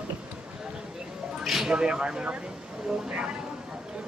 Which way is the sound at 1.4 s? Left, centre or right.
Centre.